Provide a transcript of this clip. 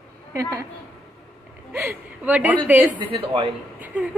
What is this? This is oil.